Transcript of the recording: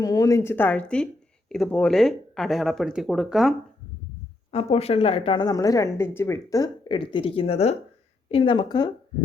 3 inch താഴ്ത്തി ഇതുപോലെ അടയാളപ്പെടുത്തി കൊടുക്കാം. ആ പോർഷനിലായിട്ടാണ് നമ്മൾ 2 ഇഞ്ച് വിഡ്ത്ത് എടുത്തിരിക്കുന്നത്. ഇനി നമുക്ക്